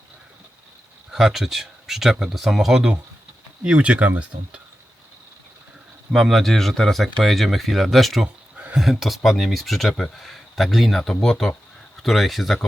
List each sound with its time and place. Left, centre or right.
1.1 s speech: centre
6.1 s speech: centre